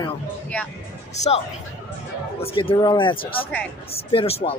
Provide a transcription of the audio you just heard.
Yeah. So, let's get the real answers. Okay. Spit or swallow?